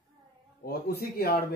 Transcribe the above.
और उसी की आड़ में।